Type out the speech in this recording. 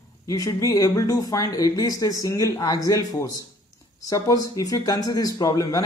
You should be able to find at least a single axial force. Suppose if you consider this problem, when